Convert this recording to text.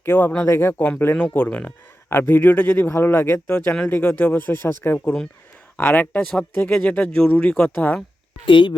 কেউ আপনাদেরকে কমপ্লেনও করবে না। আর ভিডিওটা যদি ভালো লাগে তো চ্যানেলটিকে অতি অবশ্যই সাবস্ক্রাইব করুন। আর একটা সবথেকে যেটা জরুরি কথা, এই।